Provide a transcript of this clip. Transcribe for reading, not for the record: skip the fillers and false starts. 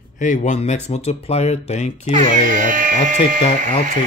Hey, one next multiplier. Thank you. I'll take that. I'll take.